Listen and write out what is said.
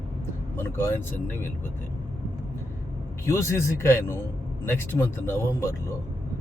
మన కాయిన్స్ అన్నీ వెళ్ళిపోతాయి. QCC coin next month నవంబర్లో.